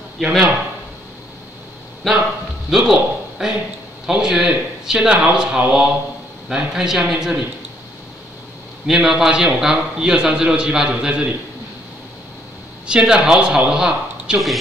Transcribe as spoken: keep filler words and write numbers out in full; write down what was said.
有没有？那如果哎，同学现在好吵哦，来看下面这里，你有没有发现我刚刚一二三四六七八九在这里？现在好吵的话，就给。